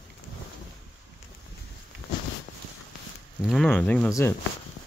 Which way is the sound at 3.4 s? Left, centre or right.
Centre.